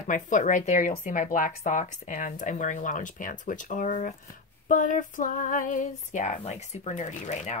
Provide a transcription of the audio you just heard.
My foot right there, you'll see my black socks, and I'm wearing lounge pants, which are butterflies. Yeah, I'm like super nerdy right now.